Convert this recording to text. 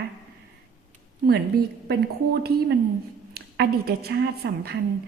เหมือนมีเป็นคู่ที่มัน อดีตชาติสัมพันธ์